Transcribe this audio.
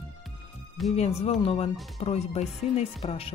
Гювен взволнован просьбой сына и спрашивает.